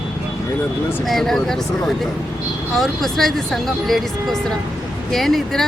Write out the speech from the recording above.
ಮಹಿಳೆಯರಿಗೆಲ್ಲ ಶಿಕ್ಷಣ ಕೊಡೋದಕ್ಕೋಸ್ಕರ ನಾವು ಅವ್ರಿಗೋಸ್ಕರ ಇದು ಸಂಘ, ಲೇಡೀಸ್ಗೋಸ್ಕರ. ಏನಿದ್ರೆ.